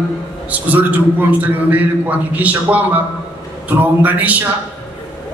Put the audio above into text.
Siku zote tumekuwa mstari wa mbele kuhakikisha kwamba tunaunganisha.